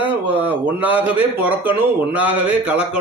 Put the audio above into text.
ஒன்னாகவே பிறக்கணும், ஒன்னாகவே கலக்கணும்.